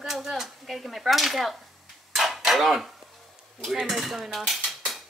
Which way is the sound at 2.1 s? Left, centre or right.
Centre.